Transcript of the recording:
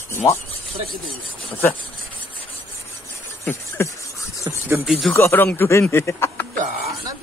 Mak. Masa? Dengki juga orang tua ini. Enggak, nanti.